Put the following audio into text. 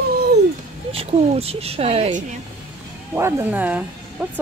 Miśku, ciszej. Ładne.